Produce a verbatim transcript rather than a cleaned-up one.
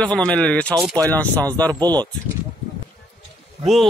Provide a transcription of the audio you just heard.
Телефон номерлерге чалып байланышсаңыздар болот. Бул.